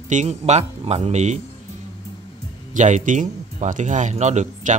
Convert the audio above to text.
Tiếng bass mạnh mẽ, dày tiếng, và thứ hai nó được trang.